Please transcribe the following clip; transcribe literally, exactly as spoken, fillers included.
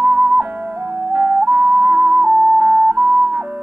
(no speech)